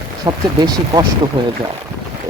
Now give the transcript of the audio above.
সবচেয়ে বেশি কষ্ট হয়ে যায়।